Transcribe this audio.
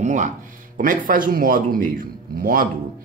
Vamos lá. Como é que faz o módulo mesmo? O módulo,